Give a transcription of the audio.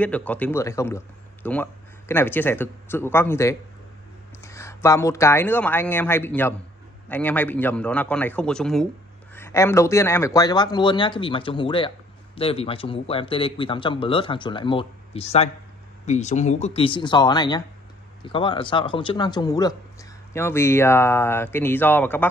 Biết được có tiếng vượt hay không được, đúng không ạ? Cái này phải chia sẻ thực sự của các bác như thế. Và một cái nữa mà anh em hay bị nhầm, đó là con này không có chống hú. Em đầu tiên là em phải quay cho bác luôn nhá, cái vỉ mạch chống hú đây ạ. Đây là vỉ mạch chống hú của em TDQ800 Plus hàng chuẩn lại 1, vỉ xanh, vỉ chống hú cực kỳ xịn sò này nhá. Thì các bác sao không chức năng chống hú được? Nhưng mà vì cái lý do mà các bác